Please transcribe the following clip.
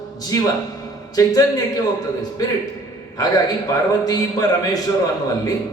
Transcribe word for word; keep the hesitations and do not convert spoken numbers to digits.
ಜೀವ ಚೈತನ್ಯಕ್ಕೆ ಹೋಗ್ತದೆ, ಸ್ಪಿರಿಟ್. ಹಾಗಾಗಿ ಪಾರ್ವತಿ ಪರಮೇಶ್ವರ ಅನ್ನುವಲ್ಲಿ.